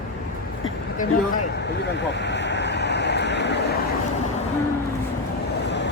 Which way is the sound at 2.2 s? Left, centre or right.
Left.